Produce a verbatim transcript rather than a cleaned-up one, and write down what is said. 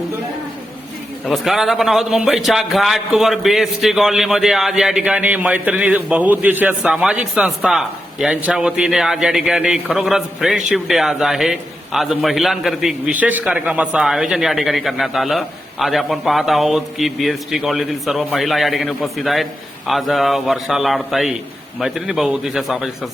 नमस्कार, आज आपण आहोत मुंबईच्या घाटकोपर बीएसटी कॉलनीमध्ये. आज या ठिकाणी मैत्रिणी बहुउद्देशीय सामाजिक संस्था यांच्या वतीने आज या ठिकाणी खरोखरच फ्रेंडशिप डे आज आहे. आज महिलांकरता एक विशेष कार्यक्रमाचं आयोजन या ठिकाणी करण्यात आलं. आज आपण पाहत आहोत की बीएसटी कॉलनीतील सर्व महिला या ठिकाणी उपस्थित आहेत. आज अ, वर्षा लाडताई, मैत्रिणी बहुउद्देशीय सामाजिक संस्था.